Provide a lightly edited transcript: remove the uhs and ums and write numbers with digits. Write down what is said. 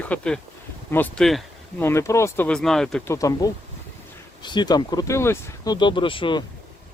Їхати мости, ну, не просто, ви знаєте, хто там був. Всі там крутились. Ну, добре, що.